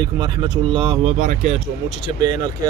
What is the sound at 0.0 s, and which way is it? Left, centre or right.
Speech, centre.